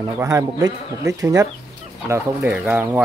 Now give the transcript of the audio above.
Nó có hai mục đích. Mục đích thứ nhất là không để gà ngoài.